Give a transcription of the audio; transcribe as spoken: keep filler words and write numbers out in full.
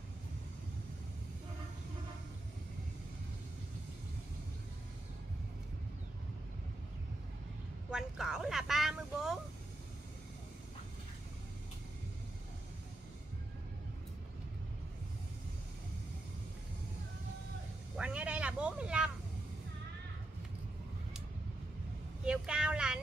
Hoành cổ là ba mươi bốn. Hoành ngay đây là bốn mươi lăm. Chiều cao là